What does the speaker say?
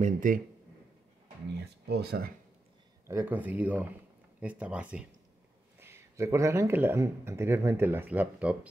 Mi esposa había conseguido esta base. Recordarán que anteriormente las laptops.